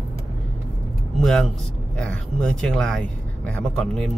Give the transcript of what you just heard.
เมืองเชียงรายนะครับเมื่อก่อนใน